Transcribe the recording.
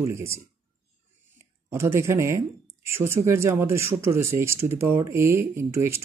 লিখেছি। অর্থাৎ এখানে সূচকের যে আমাদের সূত্র রয়েছে x to the power a into x.